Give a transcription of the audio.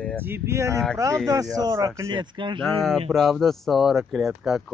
Тебе ли правда 40 лет, скажи Да, мне? Правда, 40 лет. Как.